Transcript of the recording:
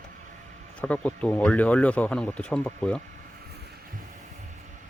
사과꽃도 얼려서 하는 것도 처음 봤고요.